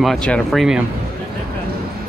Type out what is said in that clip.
Much at a premium.